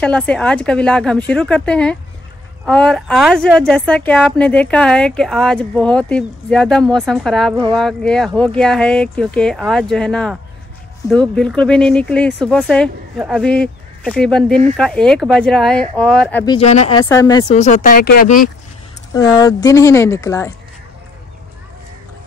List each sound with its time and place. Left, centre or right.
0.0 s speech: centre
16.5 s speech: left
17.0 s speech: centre
17.5 s speech: left
19.1 s speech: centre